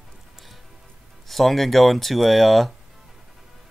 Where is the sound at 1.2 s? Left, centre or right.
Centre.